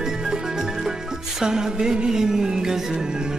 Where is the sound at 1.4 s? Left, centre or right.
Centre.